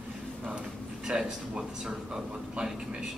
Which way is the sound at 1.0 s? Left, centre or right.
Centre.